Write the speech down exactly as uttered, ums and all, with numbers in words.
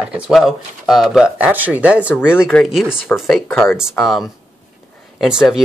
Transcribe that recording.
As well. Uh, but actually, that is a really great use for fake cards. Um, instead of